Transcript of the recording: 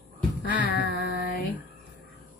Hi.